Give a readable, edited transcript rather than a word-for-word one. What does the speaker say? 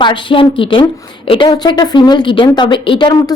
Persian kitten. এটা হচ্ছে একটা ফিমেল কিটেন, তবে এটার মতো।